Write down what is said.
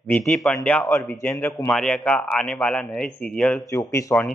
विधि पंड्या और विजेंद्र कुमारिया का आने वाला नए सीरियल जो कि सोनी।